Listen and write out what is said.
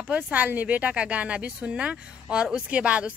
सालनी बेटा का गाना भी सुनना और उसके बाद।